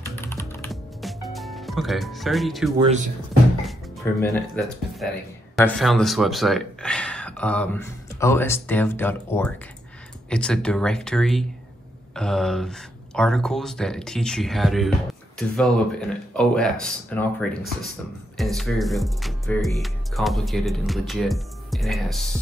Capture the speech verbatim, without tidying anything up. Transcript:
Okay, thirty-two words per minute. That's pathetic. I found this website, um, O S dev dot org. It's a directory of articles that teach you how to develop an O S, an operating system, and it's very, very complicated and legit, and it has